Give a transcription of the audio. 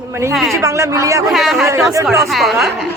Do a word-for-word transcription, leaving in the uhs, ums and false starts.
মানে ইংরেজি বাংলা মিলিয়ে এখন হ্যাঁ, হ্যাঁ, টস করা, হ্যাঁ, টস করা। হ্যাঁ, হ্যাঁ।